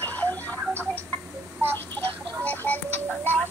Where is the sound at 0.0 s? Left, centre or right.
Left.